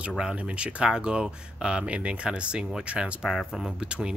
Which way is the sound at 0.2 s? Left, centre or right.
Centre.